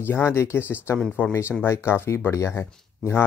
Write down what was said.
यहाँ देखिए system information भाई काफ़ी बढ़िया है। यहाँ।